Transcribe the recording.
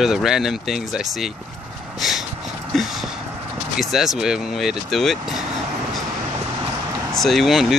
The random things I see. I guess that's one way to do it. So you won't lose.